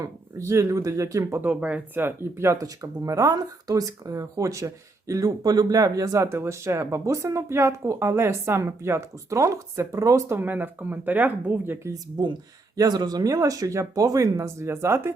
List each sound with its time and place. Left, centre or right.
0.0 s speech: right
1.4 s speech: centre
2.0 s speech: right
2.6 s speech: right
10.3 s speech: right
12.1 s speech: right
12.7 s speech: right